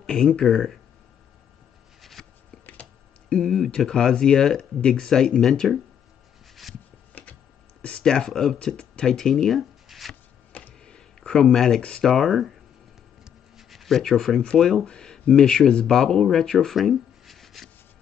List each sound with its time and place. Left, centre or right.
0.0 s speech: centre
2.0 s a sound: centre
3.3 s speech: centre
6.6 s wood: centre
8.0 s speech: centre
8.5 s speech: left; by 10.1 s centre
10.8 s a sound: centre
12.0 s speech: centre
13.2 s a sound: centre
14.4 s speech: centre